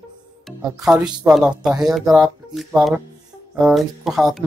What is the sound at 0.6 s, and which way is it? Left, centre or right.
Speech, centre.